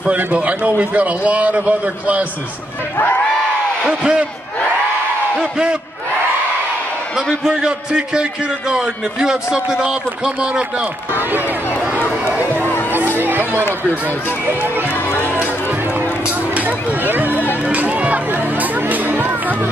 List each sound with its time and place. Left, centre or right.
0.1 s a man's voice: right
4.0 s a man's voice: centre
5.3 s a man's voice: centre
7.4 s a man's voice: centre
11.1 s speech: right
12.4 s a sound: right
13.2 s chatter: right
14.0 s speech: right
14.9 s music: left
15.3 s run: right
16.6 s speech: right
17.6 s music: right